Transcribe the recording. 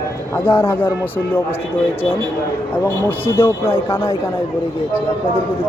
হাজার হাজার মুসল্লি উপস্থিত হয়েছেন এবং মসজিদেও প্রায় কানায় কানায় ভরে গিয়েছে। আপনাদেরকে।